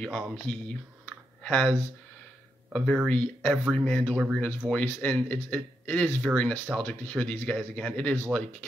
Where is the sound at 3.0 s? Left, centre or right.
Left.